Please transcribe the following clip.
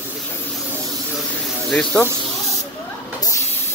¿Listo?